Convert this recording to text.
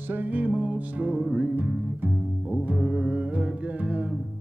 Same old story over again.